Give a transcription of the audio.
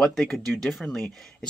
What they could do differently is